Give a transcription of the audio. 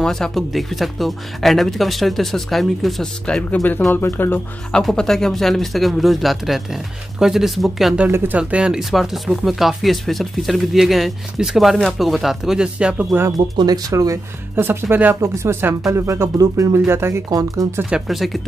वहाँ से आप लोग देख भी सकते हो। एंड अभी तक आप चैनल तो सब्सक्राइब नहीं किया, सब्सक्राइब करके bell icon all पर कर लो। आपको पता है कि हम चैनल पर इस तरह के वीडियोज लाते रहते हैं। तो चलिए इस बुक के अंदर लेकर चलते हैं। इस बार तो इस बुक में काफ़ी स्पेशल फीचर भी दिए गए हैं जिसके बारे में आप लोग बताते हैं। जैसे आप लोग यहाँ बुक को नेक्स्ट करोगे तो सबसे पहले आप लोग इसमें सैम्पल पेपर का ब्लू प्रिंट मिल जाता है कि कौन कौन सा चैप्टर से कितने।